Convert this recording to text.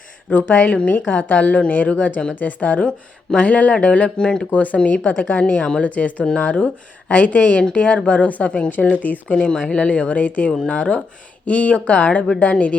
రూపాయలు మీ ఖాతాల్లో నేరుగా జమ చేస్తారు. మహిళల డెవలప్మెంట్ కోసం ఈ పథకాన్ని అమలు చేస్తున్నారు. అయితే ఎన్టీఆర్ భరోసా పెన్షన్లు తీసుకునే మహిళలు ఎవరైతే ఉన్నారో ఈ యొక్క ఆడబిడ్డ నిధి.